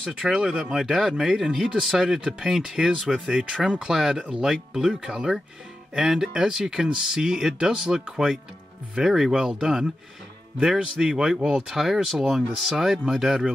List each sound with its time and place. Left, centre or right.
0.1 s speech: centre